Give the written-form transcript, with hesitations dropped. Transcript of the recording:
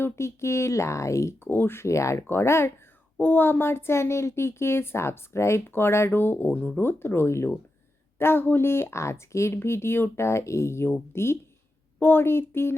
ভিডিওটিকে লাইক ও শেয়ার করার ও আমার চ্যানেলটিকে সাবস্ক্রাইব করারও অনুরোধ রইল। তাহলে আজকের ভিডিওটা এই অবধি। পরের দিন।